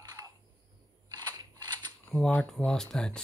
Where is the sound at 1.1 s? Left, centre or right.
Right.